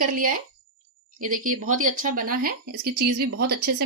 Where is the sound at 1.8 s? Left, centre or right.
Right.